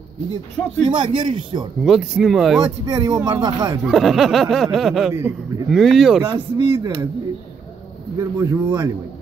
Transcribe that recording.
Иди, снимай, где режиссер? Вот снимаю. Вот теперь его мордахают. Нью-Йорк. До свидания. Теперь можешь вываливать.